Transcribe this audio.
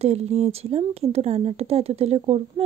তেল নিয়েছিলাম, কিন্তু রান্নাটা তো এত তেলে করবো না।